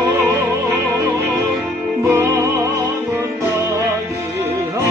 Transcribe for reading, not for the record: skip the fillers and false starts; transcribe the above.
Bangun pagi.